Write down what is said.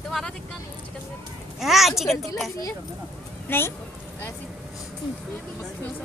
तुम्हारा टिक्का नहीं है, चिकन। हाँ, चिकन टिक्का नहीं। ऐसी।